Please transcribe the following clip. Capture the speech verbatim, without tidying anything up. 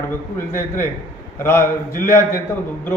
ಮಾಡಬೇಕು. ಇಲ್ಲದೇ ಇದ್ದರೆ ರಾ ಜಿಲ್ಲೆಯಾದ್ಯಂತ ಒಂದು ಉಗ್ರ.